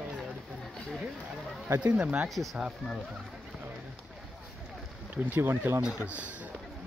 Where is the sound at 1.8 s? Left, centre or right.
Centre.